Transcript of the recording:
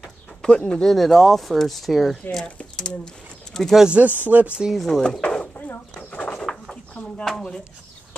Putting it in at all first here. Yeah. And then, because this slips easily. I know. I'll keep coming down with it.